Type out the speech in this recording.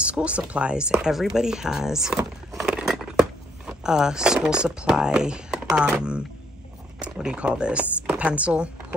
School supplies. Everybody has a school supply, what do you call this? Pencil.